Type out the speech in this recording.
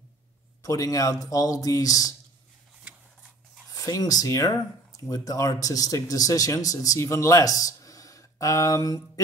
Putting out all these things here with the artistic decisions, it's even less.